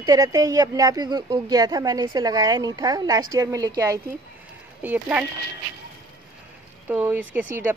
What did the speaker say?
रहते हैं। ये अपने आप ही उग गया था, मैंने इसे लगाया नहीं था, लास्ट ईयर में लेके आई थी ये प्लांट। तो इसके सीड।